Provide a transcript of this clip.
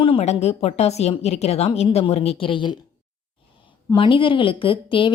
3 மடங்கு பொட்டாசியம் இருக்கிறதாம் இந்த முருங்கைக்கீரையில். மனிதர்களுக்கு தேவை.